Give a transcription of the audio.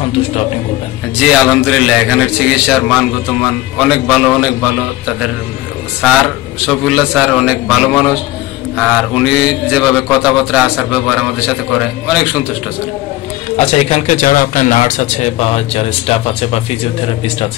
সন্তুষ্ট আপনি বলবেন? জি আলহামদুলিল্লাহ, এখানের চিকিৎসার মানগত মান অনেক ভালো, অনেক ভালো। তাদের স্যার শফিউল্লাহ স্যার অনেক ভালো মানুষ, আর উনি যেভাবে কথাবার্তা আচার ব্যবহার আমাদের সাথে করে অনেক সন্তুষ্ট স্যার। আচ্ছা, এখানকার যারা আপনার নার্স আছে বা যারা স্টাফ আছে বা ফিজিওথেরাপিস্ট আছে,